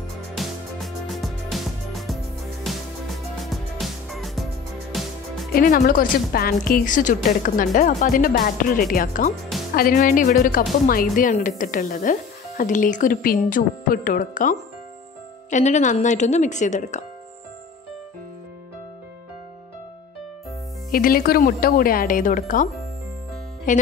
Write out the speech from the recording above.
ഇനി നമ്മൾ കുറച്ച് പാൻ കേക്ക്സ് ചുട്ടെടുക്കുന്നുണ്ട്. അപ്പോൾ അതിന്റെ ബാറ്റർ റെഡിയാക്കാം. അതിനുവേണ്ടി ഇവിടെ ഒരു കപ്പ് മൈദയാണ് എടുത്തിട്ടുള്ളത്. അതിലേക്കൊരു പിഞ്ച് ഉപ്പ് ഇട്ട് കൊടുക്കാം. എന്നിട്ട് നന്നായിട്ടൊന്ന് മിക്സ് ചെയ്തെടുക്കാം. ഇതിലേക്കൊരു മുട്ട കൂടി ആഡ് ചെയ്ത് കൊടുക്കാം.